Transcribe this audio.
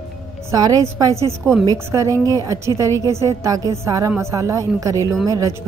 सारे स्पाइसेस को मिक्स करेंगे अच्छी तरीके से ताकि सारा मसाला इन करेलों में रच।